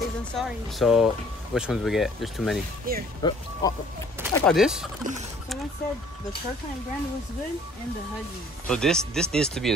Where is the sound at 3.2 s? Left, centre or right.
Centre.